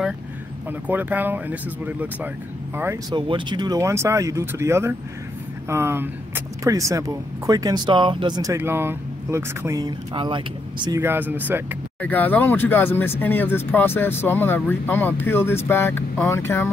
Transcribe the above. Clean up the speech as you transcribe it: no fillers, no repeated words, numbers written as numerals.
On the quarter panel, and this is what it looks like. All right, so what you do to one side, you do to the other. It's pretty simple. Quick install, doesn't take long, looks clean. I like it. See you guys in a sec. All right, guys, I don't want you guys to miss any of this process, so I'm gonna peel this back on camera.